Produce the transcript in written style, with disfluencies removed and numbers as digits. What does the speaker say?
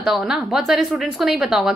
पता हो ना, बहुत सारे स्टूडेंट्स को नहीं पता होगा।